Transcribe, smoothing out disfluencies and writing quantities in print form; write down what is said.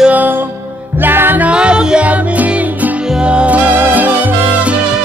La novia mía.